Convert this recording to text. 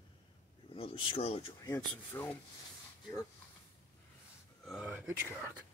We have another Scarlett Johansson film here. Hitchcock.